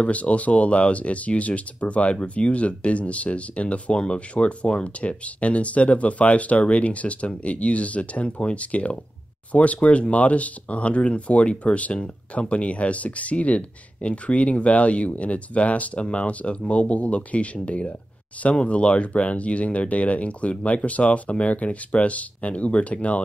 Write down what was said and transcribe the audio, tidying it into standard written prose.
Service also allows its users to provide reviews of businesses in the form of short-form tips, and instead of a 5-star rating system, it uses a 10-point scale. Foursquare's modest 140-person company has succeeded in creating value in its vast amounts of mobile location data. Some of the large brands using their data include Microsoft, American Express, and Uber Technologies.